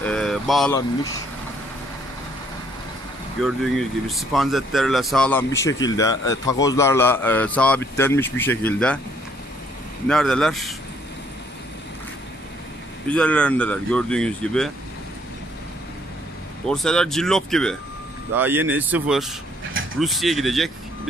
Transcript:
Bağlanmış. Gördüğünüz gibi spanzetlerle sağlam bir şekilde, takozlarla sabitlenmiş bir şekilde. Neredeler? Üzerlerindeler gördüğünüz gibi. Dorseler cillop gibi. Daha yeni sıfır. Rusya'ya gidecek.